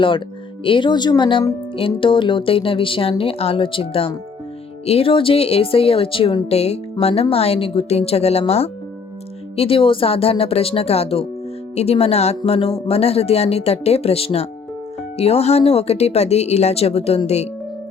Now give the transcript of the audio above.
Lord. ఈ రోజు మనం ఎంతో లోతైన విషయాన్ని ఆలోచిద్దాం. ఈ రోజే యేసయ్య వచ్చి ఉంటే మనం ఆయన్ని గుర్తించగలమా? ఇది ఓ సాధారణ ప్రశ్న కాదు. ఇది మన ఆత్మను, మన హృదయాన్ని తట్టే ప్రశ్న. యోహాను 1:10 ఇలా చెబుతుంది.